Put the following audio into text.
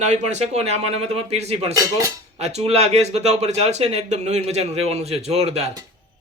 બનાવી પણ શકો અને આમાં ને આમાં તમે પીરસી પણ શકો. આ ચૂલા, ગેસ બધા ઉપર ચાલશે ને એકદમ નવીન મજાનું રહેવાનું છે, જોરદાર.